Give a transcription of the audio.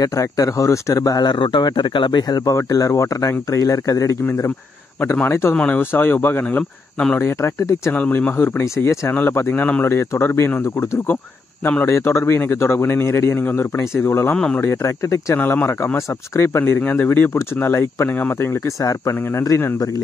Tractor, harvester, baler, rotavator, கலப்பை, power tiller, water tank, trailer, கதிரடிக்கும் இயந்திரம் மற்றும் அனைத்து விதமான விவசாய உபகரணங்களும் நம்மளுடைய Tractor Tech channel மூலியமாக விற்பனை செய்ய சேனலில் பார்த்தீங்கன்னா நம்மளுடைய தொடர்பு எண் வந்து கொடுத்துருக்கோம். நம்மளுடைய தொடர்பு எனக்கு தொடர்புன்னு நேரடியாக நீங்கள் வந்து விற்பனை செய்து கொள்ளலாம். நம்மளுடைய டிராக்டர்டெக் சேனலை மறக்காமல் சப்ஸ்கிரைப் பண்ணிடுங்க. அந்த வீடியோ பிடிச்சிருந்தா லைக் பண்ணுங்கள், மற்றவங்களுக்கு ஷேர் பண்ணுங்கள். நன்றி நண்பர்களே.